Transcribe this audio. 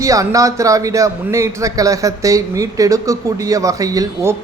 அண்ணா திராவிட முன்னேற்றக் கழகத்தை மீட்டெடுக்கக்கூடிய வகையில் ஓ.